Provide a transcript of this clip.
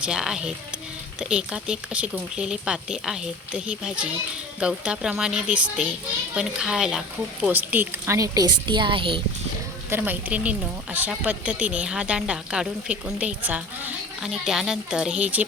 आहेत. तर एकात एक असे गुंफलेले पाते आहेत. तर ही भाजी गवताप्रमाणे दिसते, पण खायला खूप पौष्टिक आणि टेस्टी आहे. तर मैत्रिणींनो, अशा पद्धतीने हा दांडा काढून फेकून द्यायचा आणि त्यानंतर हे जे.